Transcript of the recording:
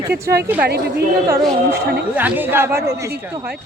এক্ষেত্রে হয় কি, বাড়ির বিভিন্নতর অনুষ্ঠানে খাবার অতিরিক্ত হয়।